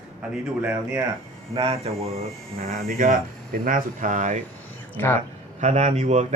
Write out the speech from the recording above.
อันนี้ดูแล้วเนี่ยน่าจะ work นะอันนี้ก็เป็นหน้าสุดท้าย ครับ นะถ้าหน้านี้ work.